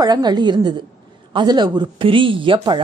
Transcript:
பழங்கள் இருந்தது. அதுல ஒரு பெரிய பழம்.